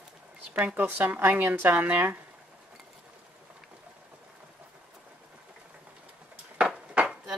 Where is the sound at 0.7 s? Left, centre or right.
Right.